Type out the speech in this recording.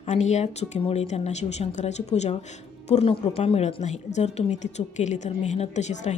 आणि या चुकीमुळे त्यांना शिवशंकराची पूजा पूर्ण कृपा मिळत नाही. जर तुम्ही ती चूक केली तर मेहनत तशीच राहील.